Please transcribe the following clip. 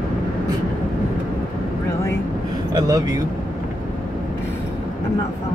Really? I love you. I'm not falling.